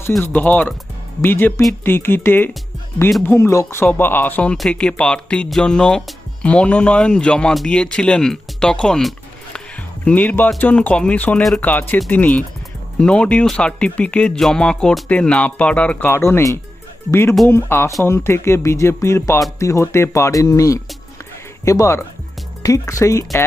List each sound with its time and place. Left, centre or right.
0.2 s speech: left
3.3 s speech: left
3.8 s speech: left; by 9.6 s centre
10.0 s speech: centre; by 23.4 s left